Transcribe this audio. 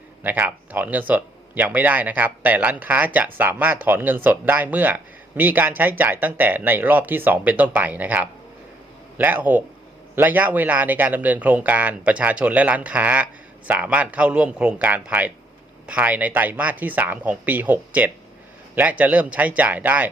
นะครับถอนเงินสดยังไม่ได้นะครับ แต่ร้านค้าจะสามารถถอนเงินสดได้เมื่อมีการใช้จ่ายตั้งแต่ในรอบที่ 2 เป็นต้นไปนะครับ และ 6 ระยะเวลาในการดำเนินโครงการประชาชนและร้านค้า สามารถเข้าร่วมโครงการภายในไตรมาสที่ 3 ของปี 67 และจะเริ่มใช้จ่ายได้